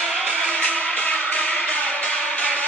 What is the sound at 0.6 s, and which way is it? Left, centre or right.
Music, left.